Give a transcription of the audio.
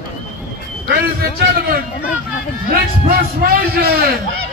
Ladies and gentlemen, Mixed Persuasion!